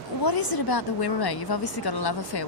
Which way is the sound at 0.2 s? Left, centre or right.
Left.